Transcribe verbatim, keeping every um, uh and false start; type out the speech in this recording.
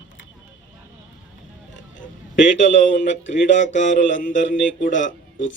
పేటలో ఉన్న క్రీడాకారులందరినీ కూడా.